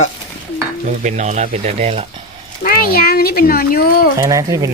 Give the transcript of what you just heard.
มันเป็นนอนแล้วเป็นแด้ๆละ ไม่ยังนี่เป็นนอนอยู่ ไหนๆที่เป็น